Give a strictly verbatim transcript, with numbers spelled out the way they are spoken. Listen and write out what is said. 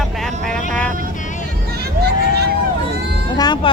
บไลอันไปแล้วครับ ทางปลอด